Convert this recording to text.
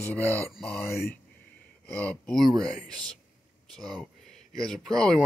About my Blu-rays. So you guys are probably